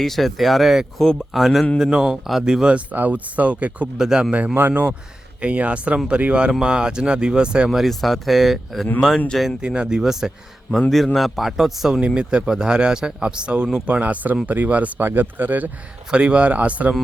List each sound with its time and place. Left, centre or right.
0.0 s a man's voice: centre
1.8 s a man's voice: centre
2.9 s speech: right
3.9 s a man's voice: centre
4.5 s speech: right
5.4 s speech: right
6.5 s a man's voice: centre
7.7 s a man's voice: centre
9.6 s a man's voice: centre
10.7 s a man's voice: centre
11.9 s a man's voice: centre
13.8 s speech: right
16.1 s speech: right